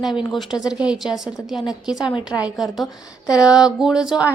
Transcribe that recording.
नवीन गोष्ट जर घ्यायची असेल तर ती नक्कीच आम्ही ट्राय करतो. तर गूळ जो आहे.